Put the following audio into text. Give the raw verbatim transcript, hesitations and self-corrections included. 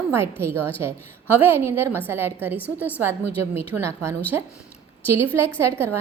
White થઈ ગયો છે. હવે એની અંદર મસાલા એડ કરીશું, તો સ્વાદ મુજબ મીઠું નાખવાનું છે, chilli flakes add કરવા.